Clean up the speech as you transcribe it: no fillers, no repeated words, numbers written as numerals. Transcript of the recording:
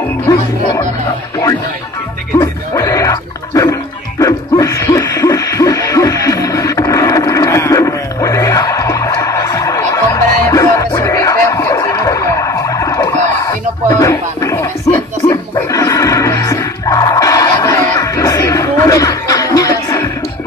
Qué más random la vaina. Hay gente que tiene Con Brian puedo resolver peos que aquí no puedo. No, aquí no puedo, pana. Aquí me siento así como que coño, ¿qué voy a hacer? Allá no, allá estoy seguro que coño voy a hacer.